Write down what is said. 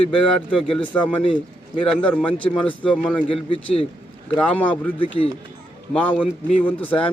మెజార్టీతో గెలుస్తామని మీరందరూ మంచి మనసుతో మనం గెలిపించి గ్రామ అభివృద్ధికి మీ వంతు సాయం.